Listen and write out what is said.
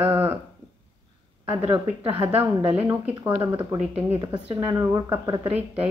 ಅದರ ಪಿಟ್ರ ಹದ ಉಂಡಲೆ ನೋಕಿತ್ಕೋ ಹದ ಮತ್ತು ಪೊಡಿ ಇಟ್ಟಂಗೆ ಇತ್ತು. ಫಸ್ಟಿಗೆ ನಾನು 7 ಕಪ್ಪರ ಥರ ಇಟ್ಟೆ.